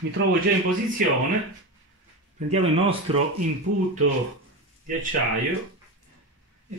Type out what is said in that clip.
Mi trovo già in posizione, prendiamo il nostro imbuto di acciaio e